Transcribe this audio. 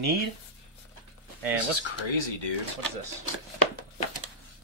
Need. And this is crazy, dude. What's this?